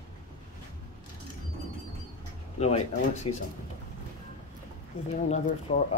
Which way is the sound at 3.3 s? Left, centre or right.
Centre.